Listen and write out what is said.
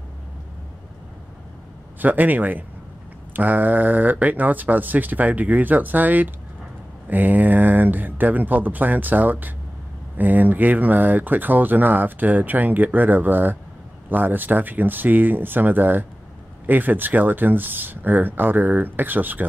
So anyway, right now it's about 65 degrees outside, and Devin pulled the plants out and gave them a quick hosing off to try and get rid of a lot of stuff. You can see some of the aphid skeletons, or outer exoskeletons.